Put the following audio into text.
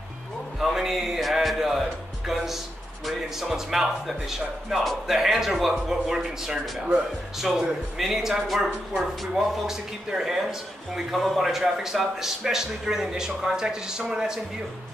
How many had guns in someone's mouth that they shot? No, the hands are what we're concerned about. Right. So many times we want folks to keep their hands when we come up on a traffic stop, especially during the initial contact, it's just somewhere that's in view.